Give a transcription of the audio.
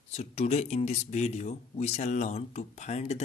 So today in this video we shall learn to find the